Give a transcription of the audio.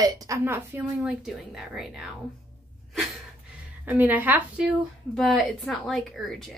But I'm not feeling like doing that right now. I mean, I have to, but it's not like urgent.